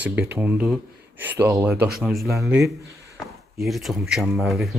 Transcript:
Betondur, üstü ağlay daşla üzlənilib. Yeri çox mükəmməldir.